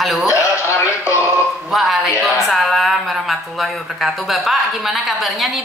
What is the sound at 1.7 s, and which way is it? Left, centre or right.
Music, centre.